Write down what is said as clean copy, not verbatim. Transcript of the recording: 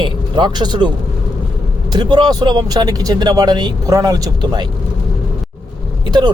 రాక్షసుడు త్రిపురాసుర వంశానికి చెందినవాడని పురాణాలు చెబుతున్నాయి. ఇతను